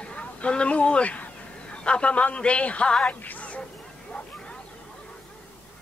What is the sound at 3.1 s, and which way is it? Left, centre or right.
Music, left.